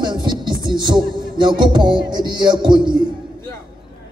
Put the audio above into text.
Mamfe East nso Nyankopɔn de yɛ kɔ nie.